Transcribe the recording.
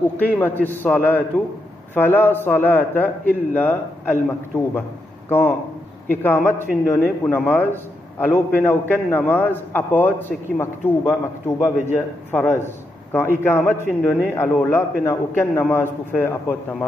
أقيمت الصلاة فلا صلاة إلا المكتوبة. Kan ikamat finn done pou namaz, alor pena okenn namaz apart seki maktouba, maktouba vedir faraz. Kan ikamat finn done, alor la pena okenn namaz pou fer apart namaz.